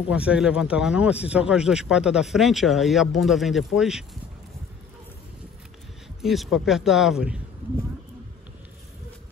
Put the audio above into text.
Não consegue levantar lá não, assim, só com as duas patas da frente, ó, aí a bunda vem depois. Isso, pra perto da árvore.